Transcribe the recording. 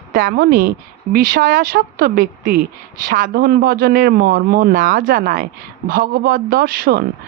তেমনি বিষয়াসক্ত ব্যক্তি সাধন ভজনের মর্ম না জানায় ভগবত দর্শন।